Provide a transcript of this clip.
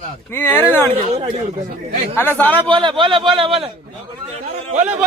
നീ നേരെ കാണിക്കും. അല്ല സാറേ, പോലെ പോലെ പോലെ പോലെ പോലെ.